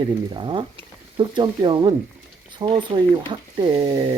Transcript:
됩니다. 흑점병은 서서히 확대.